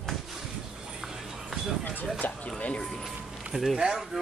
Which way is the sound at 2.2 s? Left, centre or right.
Left.